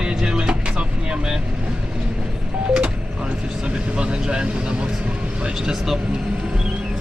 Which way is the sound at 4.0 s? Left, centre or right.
Centre.